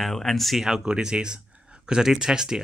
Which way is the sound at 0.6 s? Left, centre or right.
Centre.